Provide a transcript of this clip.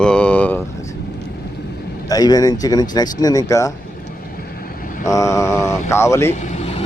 Highway నుంచి ఇక్కడ నుంచి నెక్స్ట్ నేను ఇంకా కావలి.